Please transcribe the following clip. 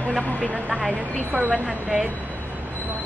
Una kong pinuntahan, yung 3 for 100.